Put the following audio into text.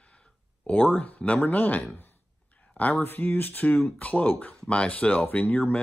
Or number 9, I refuse to cloak myself in your